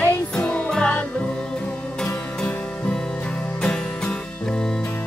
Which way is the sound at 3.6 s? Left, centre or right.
Centre.